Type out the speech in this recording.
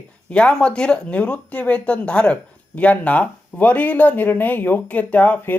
यामधील निवृत्तीवेतनधारक यांना वरील निर्णय योग्य त्या.